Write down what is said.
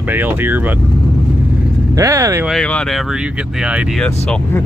Bale here, but anyway, whatever, you get the idea. So.